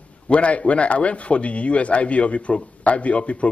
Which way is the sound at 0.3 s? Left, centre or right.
Left.